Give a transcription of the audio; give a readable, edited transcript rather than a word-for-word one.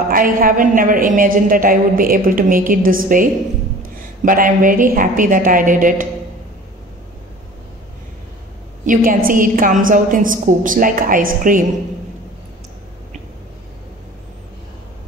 I haven't never imagined that I would be able to make it this way, but I'm very happy that I did it. You can see it comes out in scoops like ice cream.